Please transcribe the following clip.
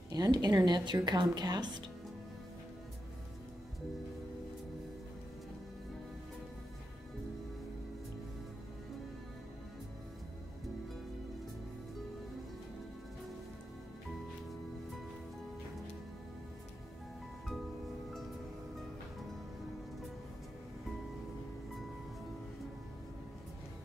And internet through Comcast.